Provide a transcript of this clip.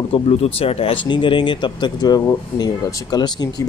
को ब्लूटूथ से अटैच नहीं करेंगे तब तक जो है वो नहीं होगा। अच्छा, कलर स्कीम की।